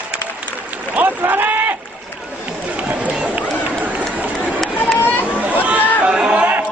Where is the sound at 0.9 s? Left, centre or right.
Right.